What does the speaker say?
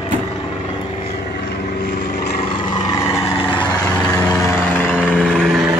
(no speech)